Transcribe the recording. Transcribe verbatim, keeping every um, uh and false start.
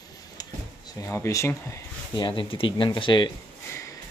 So yung fishing, hindi natin titignan kasi.